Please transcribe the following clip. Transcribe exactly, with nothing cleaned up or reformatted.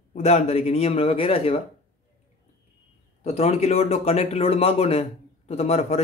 ઉદાહરણ તરીકે નિયમ હવે કર્યા છે એવા, તો ત્રણ કિલોવોટનો કનેક્ટ લોડ માગો ને તો તમારે ફરજિયાત.